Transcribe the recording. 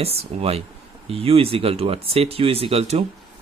S Y. U is equal to what? Set U is equal to